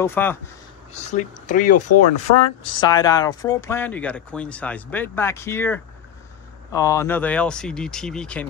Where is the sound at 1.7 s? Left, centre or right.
Left.